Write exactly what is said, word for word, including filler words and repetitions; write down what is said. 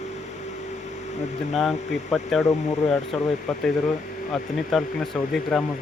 ದಿನಾಂಕ ಇಪ್ಪತ್ತೆರಡು ಮೂರು ಎರಡು ಸಾವಿರದ ಇಪ್ಪತ್ತೈದರ ಅಥಣಿ ತಾಲೂಕಿನ ಸೌದಿ ಗ್ರಾಮ.